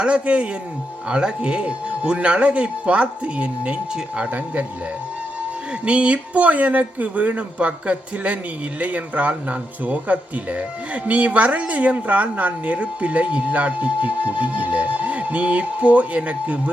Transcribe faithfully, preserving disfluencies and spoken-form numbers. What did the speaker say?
அழகே என் அழகே, உன் அழகை பார்த்து என் நெஞ்சு அடங்கல்ல. நீ இப்போ எனக்கு வேணும் பக்கத்தில, நீ இல்லை என்றால் நான் சோகத்தில, நீ வரலை என்றால் நான் நெருப்பில, இல்லாட்டிக்கு குடியில. நீ இப்போ எனக்கு.